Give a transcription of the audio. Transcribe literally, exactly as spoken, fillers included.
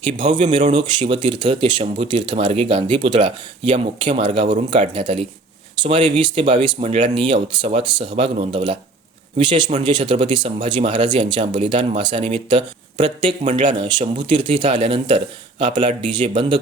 ही भव्य मिरवणूक शिवतीर्थ ते शंभूतीर्थ मार्गे गांधी पुतळा या मुख्य मार्गावरून काढण्यात आली. सुमारे वीस ते बावीस मंडळांनी या उत्सवात सहभाग नोंदवला. विशेष म्हणजे छत्रपती संभाजी महाराज यांच्या बलिदान मासानिमित्त प्रत्येक मंडळानं शंभूतीर्थ इथं आल्यानंतर आपला डीजे बंद.